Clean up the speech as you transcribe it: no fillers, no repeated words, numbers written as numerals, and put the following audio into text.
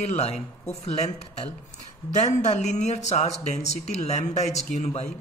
A line of length L, then the linear charge density lambda is given by.